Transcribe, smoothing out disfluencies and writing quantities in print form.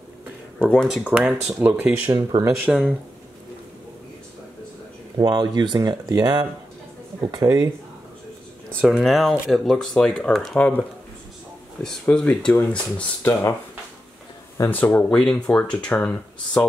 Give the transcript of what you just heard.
We're going to grant location permission while using the app. Okay. So now it looks like our hub is supposed to be doing some stuff. And so we're waiting for it to turn solid.